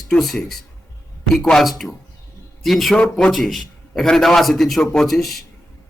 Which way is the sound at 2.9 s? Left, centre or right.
Centre.